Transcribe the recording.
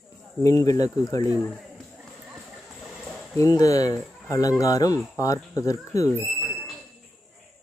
மின்விளக்குகளின் இந்த அலங்காரம் பார்ப்பதற்கு.